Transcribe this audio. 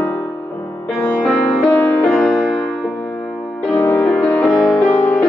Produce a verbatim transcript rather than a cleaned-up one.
(no speech)